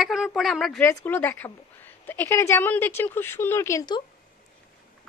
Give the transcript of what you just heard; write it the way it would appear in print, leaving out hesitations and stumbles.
দেখানোর পরে আমরা ড্রেসগুলো দেখাবো। তো এখানে যেমন দেখছেন খুব সুন্দর কিন্তু।